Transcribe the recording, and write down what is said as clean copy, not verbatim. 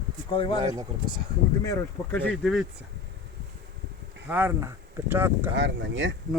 Микола Іванович, Навіть на корпусах. Володимирович, покажіть, дивіться. Гарна печатка. Гарна, ні?